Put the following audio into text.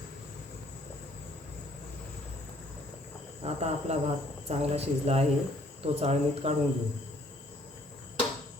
आता आपला भात चांगला शिजला आहे, तो चाळणीत काढून घेऊ.